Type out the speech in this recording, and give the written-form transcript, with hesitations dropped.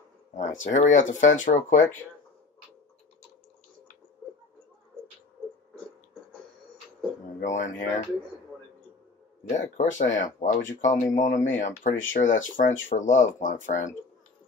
Alright, so here we got the fence real quick. I'm gonna go in here. Yeah, of course I am. Why would you call me Mon Ami? I'm pretty sure that's French for love, my friend.